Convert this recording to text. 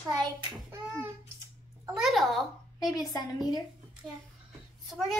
Like, a little. Maybe a centimeter. Yeah. So we're gonna